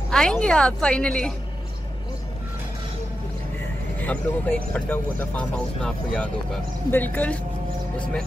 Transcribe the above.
आएंगे आप फाइनली। हम लोगों का एक फड्डा हुआ था फार्म हाउस में, आपको याद होगा। बिल्कुल। उसमें।